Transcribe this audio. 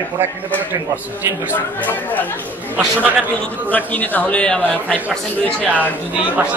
Product কিনতে পারবে 10%। 10%। 500 টাকার কেউ যদি প্রোডাক্ট কিনে তাহলে 5% রয়েছে, আর যদি 500